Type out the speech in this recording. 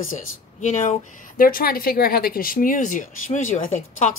This is. You know, they're trying to figure out how they can schmooze you, I think, talk.